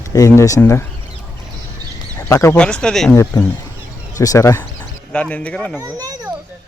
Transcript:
ఏం చేసిందో పక్క పో కరుస్తుంది. అని చెప్పింది. చూసారా? దాన్ని ఎందుకురా నువ్వు?